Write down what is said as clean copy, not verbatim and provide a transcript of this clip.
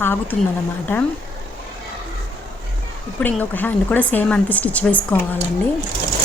ఆగుతుందన్నమాట. ఇప్పుడు ఇంకొక హ్యాండ్ కూడా సేమ్ అంతే స్టిచ్ వేసుకోవాలండి.